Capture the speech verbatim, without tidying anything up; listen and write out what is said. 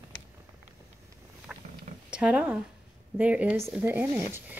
Ta-da! There is the image.